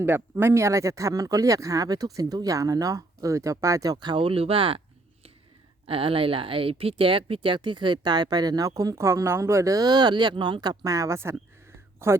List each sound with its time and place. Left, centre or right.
0.0 s speech: centre
5.8 s speech: right